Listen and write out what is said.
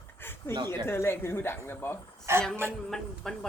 นี่กระเทยแรกคือหูดังแล้วบ่ เสียงมันบ่